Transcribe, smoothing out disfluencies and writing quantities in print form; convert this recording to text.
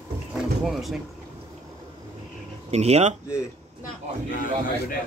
On the corner, sink. In here? Yeah. No.